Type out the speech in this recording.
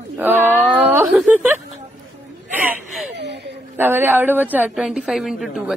ଓ। ତାପରେ ଆଉ ଗୋଟେ ପଚାର, 25 ଇଣ୍ଟୁ 2।